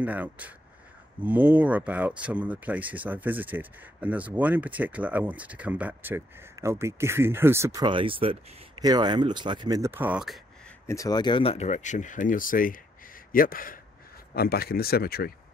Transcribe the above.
Out more about some of the places I visited, and there's one in particular I wanted to come back to. I'll give you no surprise that here I am. It looks like I'm in the park until I go in that direction, and you'll see, yep, I'm back in the cemetery.